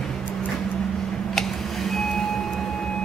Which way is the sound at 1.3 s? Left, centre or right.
Centre.